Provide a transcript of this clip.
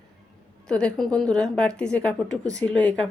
তো দেখুন বন্ধুরা, বাড়তি যে কাপড়টুকু ছিল এই কাপড়।